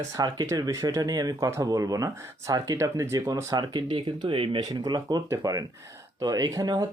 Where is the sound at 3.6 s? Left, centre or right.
Right.